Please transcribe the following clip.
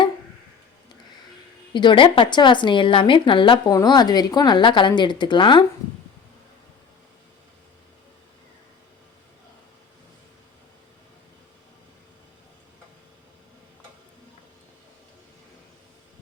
இதோட பச்சை வாசனை எல்லாமே நல்லா போகணும். அது வரைக்கும் நல்லா கலந்து எடுத்துக்கலாம்.